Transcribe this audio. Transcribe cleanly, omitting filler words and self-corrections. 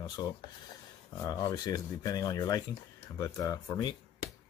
So obviously it's depending on your liking, but for me,